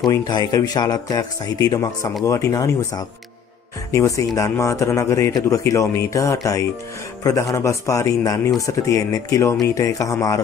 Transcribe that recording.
6ක විශාලත්වයක් සහිත ඉඩමක් සමග වටිනා නිවසක්. නිවසේ ඉඳන් මාතර නගරයට දුර කිලෝමීටර් 8යි. ප්‍රධාන බස් පාරේ ඉඳන් නිවසට තියෙන්නෙත් කිලෝමීටර් 1.5.